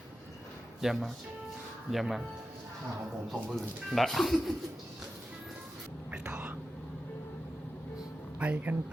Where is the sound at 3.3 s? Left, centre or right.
Centre.